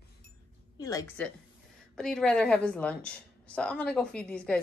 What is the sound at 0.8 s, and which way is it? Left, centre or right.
A woman's voice, centre.